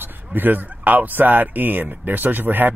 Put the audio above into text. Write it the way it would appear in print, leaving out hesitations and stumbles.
Because outside in, they're searching for happiness.